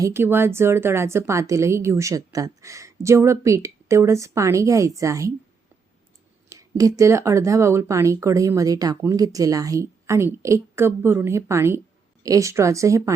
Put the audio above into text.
किंवा जड तळाचं पातेलही घेऊ शकतात. जेवढं पीठ तेवढंच पाणी घ्यायचं आहे. घेतलेलं अर्धा बाऊल पाणी कढईमध्ये टाकून घेतलेलं आहे आणि 1 कप भरून हे पाणी एक्स्ट्राचं हे पाणी.